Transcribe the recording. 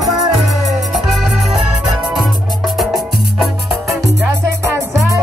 Ya se cansaron.